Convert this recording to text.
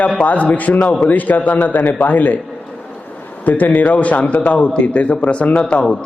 पाच भिक्षूंना उपदेश करताना त्याने पाहिले, तिथे नीरव शांतता होती, तिथे प्रसन्नता होती.